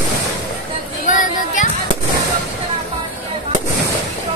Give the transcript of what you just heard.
क्या?